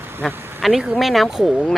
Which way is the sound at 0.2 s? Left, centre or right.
Centre.